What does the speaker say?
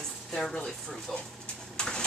They're really frugal.